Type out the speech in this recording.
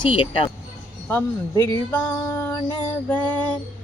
8. வம்பில் வானவர்.